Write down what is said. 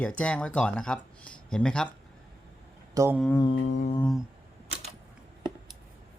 ดี๋ยวแจ้งไว้ก่อนนะครับ เห็นไหมครับ ตรง